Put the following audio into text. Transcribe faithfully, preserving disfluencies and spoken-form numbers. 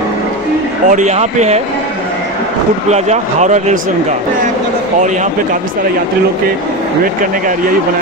और यहाँ पे है food plaza Howrah railway station का। और यहाँ पे काफ़ी सारे यात्री लोग के वेट करने का एरिया भी बनाया।